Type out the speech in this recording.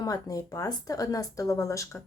Томатної пасти, 1 столова ложка.